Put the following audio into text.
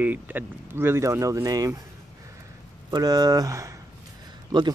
I really don't know the name. But looking